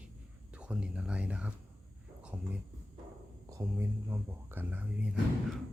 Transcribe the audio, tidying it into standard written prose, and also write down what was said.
ทุกคนเห็นอะไรนะครับ คอมเมนต์มาบอกกันนะพี่ๆนะ